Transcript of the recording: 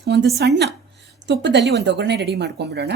ಒಂದು ಸಣ್ಣ ತುಪ್ಪದಲ್ಲಿ ಒಂದು ಒಗ್ಗರಣೆ ರೆಡಿ ಮಾಡ್ಕೊಂಬಿಡೋಣ.